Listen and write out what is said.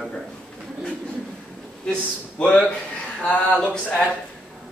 This work looks at